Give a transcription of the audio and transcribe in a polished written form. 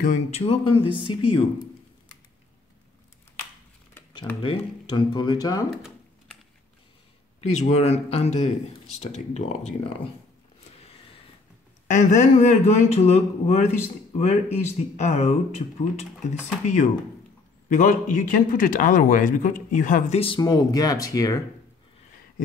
Going to open the CPU. Gently, don't pull it out. Please wear an anti-static gloves, you know. And then we are going to look where is the arrow to put the CPU. Because you can put it other ways, because you have these small gaps here.